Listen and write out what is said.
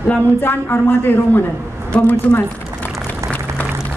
La mulți ani Armatei Române! Vă mulțumesc!